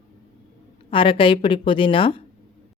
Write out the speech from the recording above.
அரை கைப்பிடி புதினா.